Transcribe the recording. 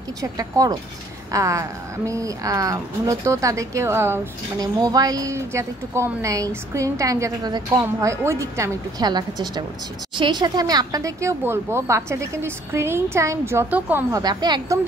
কিছু একটা করো। আমি মূলত তাদেরকে মানে মোবাইল যাতে একটু কম নেয়, স্ক্রিন টাইম যাতে তাদের কম হয়, ওই দিকটা আমি একটু খেয়াল রাখার চেষ্টা করছি। সেই সাথে আমি আপনাদেরকেও বলবো, বাচ্চাদের কিন্তু স্ক্রিনিং টাইম যত কম হবে, আপনি একদম।